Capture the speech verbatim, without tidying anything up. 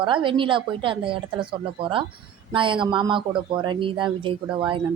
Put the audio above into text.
வெண்ணிலா போயிட்டு அந்த இடத்துல சொல்ல போகிறா, நான் எங்கள் மாமா கூட போகிறேன், நீ தான் விஜய் கூட வா.